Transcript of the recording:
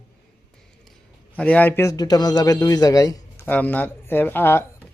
আর এই আইপিএস দুটো আপনার যাবে দুই জায়গায় আপনার।